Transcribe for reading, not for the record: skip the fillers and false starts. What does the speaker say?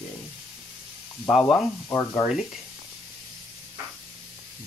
Okay. Bawang or garlic.